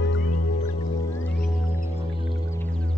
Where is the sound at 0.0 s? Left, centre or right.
Left.